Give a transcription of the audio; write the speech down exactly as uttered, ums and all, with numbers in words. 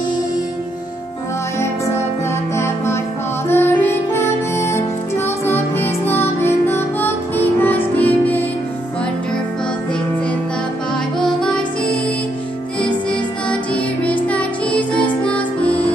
I am so glad that my Father in heaven tells of his love in the book he has given. Wonderful things in the Bible I see. This is the dearest that Jesus loves me.